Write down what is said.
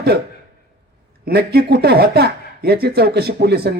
नक्की कुठं होता याची चौकशी पोलिसांनी.